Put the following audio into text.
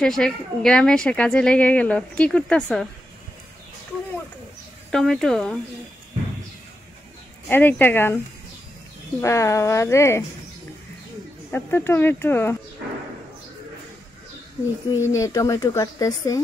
শেষে গ্রামে এসে কাজে লেগে গেল। কি করতেছ? টমেটো। এদিক তাকান। বাবা রে, এত টমেটো। কুইনে টমেটো কাটতেছে।